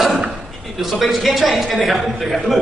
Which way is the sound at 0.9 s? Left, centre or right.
Centre.